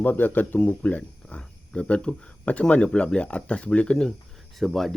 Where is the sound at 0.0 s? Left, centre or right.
Left.